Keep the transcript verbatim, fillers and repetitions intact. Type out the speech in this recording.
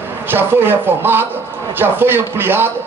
Já foi reformada, já foi ampliada.